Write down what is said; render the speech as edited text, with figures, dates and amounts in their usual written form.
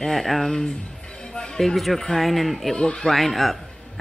That babies were crying and it woke Brian up.